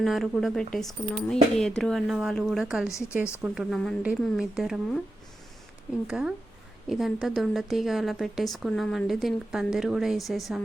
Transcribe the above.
నారు కూడా పెట్టేసుకున్నాము. ఈ ఎదురు అన్న వాళ్ళు కూడా కలిసి చేసుకుంటున్నామండి మేమిద్దరము. ఇంకా ఇదంతా దొండతీగ అలా పెట్టేసుకున్నామండి. దీనికి పందిరి కూడా వేసేసాము.